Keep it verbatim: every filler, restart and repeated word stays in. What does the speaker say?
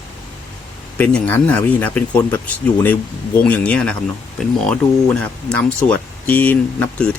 เป็นอย่างนั้นนะพี่นะเป็นคนแบบอยู่ในวงอย่างเงี้ยนะครับเนาะเป็นหมอดูนะครับนำสวดจีนนับถือ